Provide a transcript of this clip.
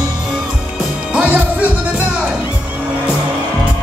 How y'all feeling tonight?